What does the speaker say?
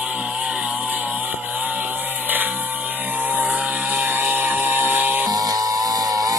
(no speech)